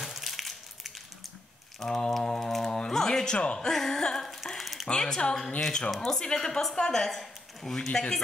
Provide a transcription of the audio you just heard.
Niečo. Niečo. Niečo. Musíme to poskladať. Uvidíte. Tak ty.